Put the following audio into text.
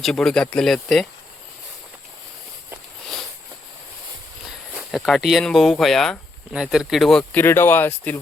चिबोडी घातलेले आहेत ते. काटियन बघू खया, नाहीतर किरडवा असतील.